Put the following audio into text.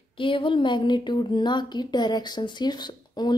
केवल मैग्नीट्यूड ना कि डायरेक्शन, सिर्फ।